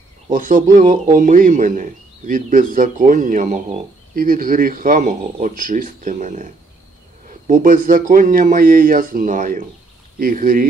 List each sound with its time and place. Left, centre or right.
0.3 s a man's voice: right